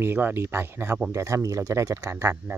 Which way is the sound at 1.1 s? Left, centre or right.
Right.